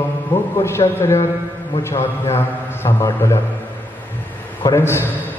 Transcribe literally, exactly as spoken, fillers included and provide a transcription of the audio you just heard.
मोग करशात जाल्यार म्हज्या आज्ञा सांबाळटल्यात. खरेंच.